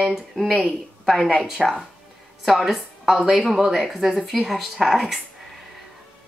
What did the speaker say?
And me by nature. So I'll leave them all there because there's a few hashtags.